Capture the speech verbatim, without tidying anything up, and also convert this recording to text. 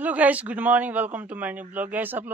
Hello guys, good morning, welcome to my new blog. Guys, आप लोग।